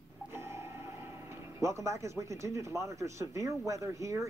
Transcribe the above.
Welcome back as we continue to monitor severe weather here.